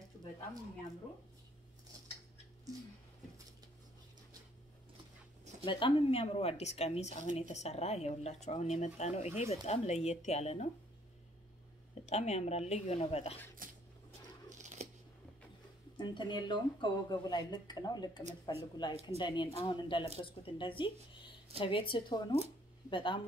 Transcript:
በጣም የሚያምሩ አዲስ ቀሚስ አሁን የተሰራ ይኸውላችሁ፣ አሁን የመጣ ነው። ይሄ በጣም ለየት ያለ ነው። በጣም ያምራል። ልዩ ነው በጣም። እንትን የለውም። ከወገቡ ላይ ልቅ ነው። ልቅ የምትፈልጉ like እንደኔ አሁን እንደለበስኩት እንደዚህ ከቤት ስትሆኑ በጣም።